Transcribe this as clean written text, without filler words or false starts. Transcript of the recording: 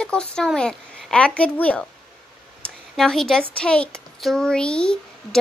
Snowman at Goodwill. Now he does take 3